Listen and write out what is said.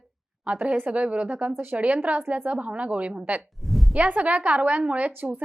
मात्र हे सगळे विरोधकांचं षडयंत्र असल्याचं भावना गवळी म्हणतायत. या सगळ्या कारवायांमुळे.